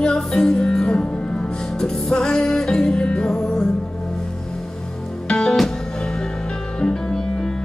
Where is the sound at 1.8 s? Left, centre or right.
Centre.